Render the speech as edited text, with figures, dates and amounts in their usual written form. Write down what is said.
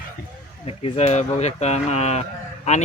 नक्कीच बघू शकता ना. आणि.